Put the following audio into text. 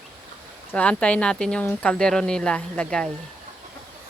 So, antayin natin yung kaldero nila ilagay.